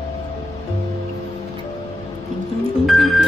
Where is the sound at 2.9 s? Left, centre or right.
Centre.